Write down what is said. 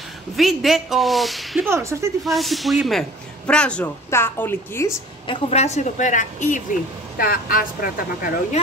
Βίντεο. Λοιπόν, σε αυτή τη φάση που είμαι, βράζω τα ολικής. Έχω βράσει εδώ πέρα ήδη τα άσπρα τα μακαρόνια.